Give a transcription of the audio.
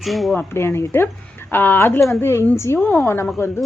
ஓ அப்படியானுக்கிட்டு அதில் வந்து இஞ்சியும் நமக்கு வந்து.